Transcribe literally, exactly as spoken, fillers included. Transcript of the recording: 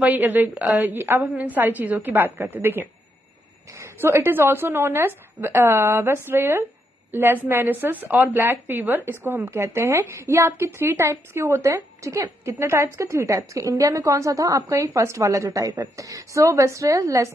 वही अब हम इन सारी चीजों की बात करते हैं। देखिए, so it is also known as visceral leishmaniasis और ब्लैक फीवर इसको हम कहते हैं। ये आपके थ्री टाइप्स के होते हैं, ठीक है। कितने टाइप्स के? थ्री टाइप्स के। इंडिया में कौन सा था आपका? ये फर्स्ट वाला जो टाइप है। सो विसरल।